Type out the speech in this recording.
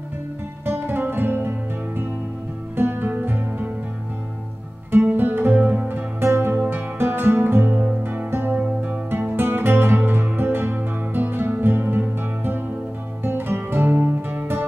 (no speech)